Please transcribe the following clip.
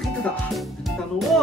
たのを。